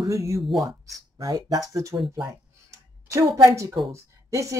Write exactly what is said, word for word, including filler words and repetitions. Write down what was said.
who you want, right? That's the twin flame. Two of Pentacles. This